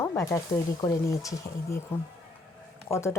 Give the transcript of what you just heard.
Batter তৈরি করে নিয়েছি। এই দেখুন কতটা।